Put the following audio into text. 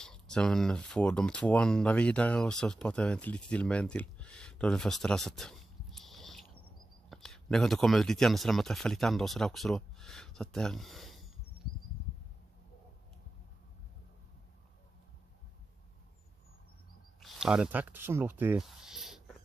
Sen får de två andra vidare och så pratar jag lite till med en till. Då den första där, så att det är skönt att komma ut lite grann så där man träffar lite andra och så där också då. Så att ja, det är en traktor som låter.